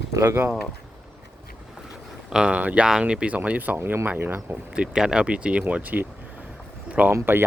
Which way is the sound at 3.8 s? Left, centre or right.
Right.